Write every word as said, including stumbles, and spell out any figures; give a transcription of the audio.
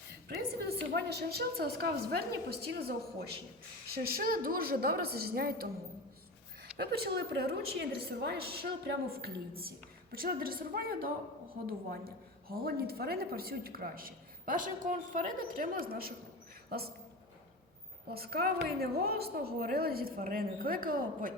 Принцип дресирування шиншил – це ласкаве звернення і постійне заохочення. Шиншили дуже добре розрізняють тон голосу. Ми почали приручення і дресирування шиншил прямо в клітці. Почали дресирування до годування. Голодні тварини працюють краще. Перший корм тварини отримали з наших рук. Лас... Ласкаво і неголосно говорили зі твариною, кликали по.